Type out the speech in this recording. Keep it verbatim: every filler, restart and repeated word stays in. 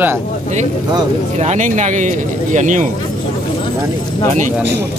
Running না ইয়া new? Running.